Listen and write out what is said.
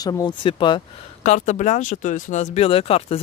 Мол, типа, карта бланш, то есть у нас белая карта.